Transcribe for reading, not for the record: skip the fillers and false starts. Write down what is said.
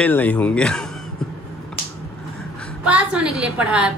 Fail नहीं होंगे। पास होने के लिए पढ़ा है।